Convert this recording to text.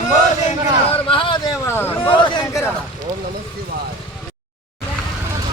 హర మహాదేవ. ఓం నమః శివాయ.